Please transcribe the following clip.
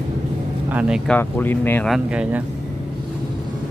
Aneka kulineran kayaknya.